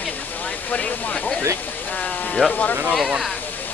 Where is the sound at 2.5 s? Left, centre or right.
Left.